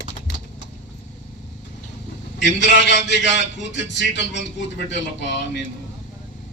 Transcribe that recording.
ಇಂದಿರಾ ಗಾಂಧಿ ಕೂತಿದ್ದ ಸೀಟಲ್ಲಿ ಬಂದು ಕೂತ್ ಬಿಟ್ಟಿಲ್ಲಪ್ಪ ನೀನು.